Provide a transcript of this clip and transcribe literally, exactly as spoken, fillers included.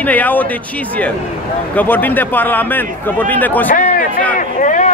Ia o decizie, că vorbim de Parlament, că vorbim de Consiliul Județean.